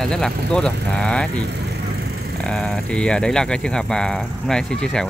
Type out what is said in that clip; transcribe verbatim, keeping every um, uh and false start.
Rất là không tốt rồi. Đấy thì à, thì đấy là cái trường hợp mà hôm nay xin chia sẻ.